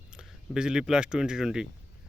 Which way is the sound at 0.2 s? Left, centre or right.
Centre.